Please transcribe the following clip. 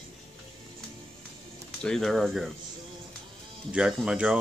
See, there I go. Jacking my jaw.